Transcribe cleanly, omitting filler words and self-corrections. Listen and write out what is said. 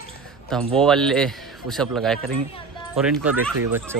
तो हम वो वाले पुशअप लगाया करेंगे। और इनको देखो ये बच्चों।